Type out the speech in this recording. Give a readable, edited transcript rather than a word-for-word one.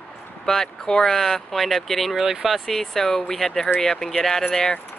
But Cora wound up getting really fussy, so we had to hurry up and get out of there.